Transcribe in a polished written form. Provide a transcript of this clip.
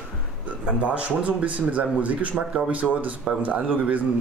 Man war schon so ein bisschen mit seinem Musikgeschmack, glaube ich, so, das ist bei uns allen so gewesen.